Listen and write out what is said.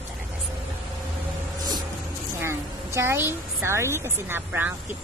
Talaga sila. Yan. Jai, sorry kasi na-prank kita.